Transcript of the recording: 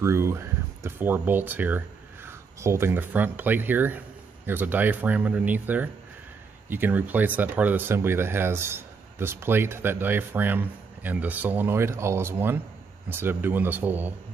Through the four bolts here holding the front plate here. There's a diaphragm underneath there. You can replace that part of the assembly that has this plate, that diaphragm, and the solenoid all as one, instead of doing this whole